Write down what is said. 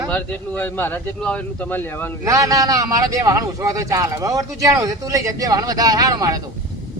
તમારે જેટલું હોય, મારા જેટલું આવે એટલું તમારે લેવાનું. ના ના ના, અમારે બે વાહન ઓછો તો ચાલે, બરાબર? તું જાણો છે, તું લઈ જા. બે વાહન વધારે સારો મારે તો.